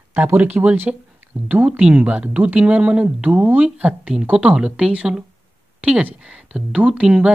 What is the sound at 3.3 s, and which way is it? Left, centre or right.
Speech, right.